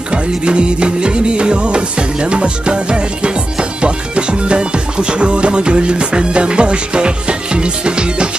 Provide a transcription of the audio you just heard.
Kalbini dinlemiyor. Senden başka herkes bak peşimden koşuyor ama gönlüm senden başka kimseyi.